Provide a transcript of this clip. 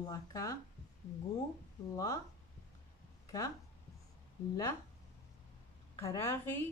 گوڵەکە، گوڵەکە لە قەراغی.